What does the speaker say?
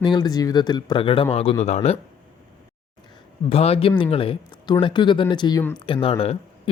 നിങ്ങളുടെ ജീവിതത്തിൽ പ്രകടമാകുന്നതാണ്. ഭാഗ്യം നിങ്ങളെ തുണയ്ക്കുക തന്നെ ചെയ്യും എന്നാണ്.